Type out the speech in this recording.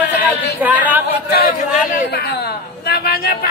Digarap. Namanya Pak.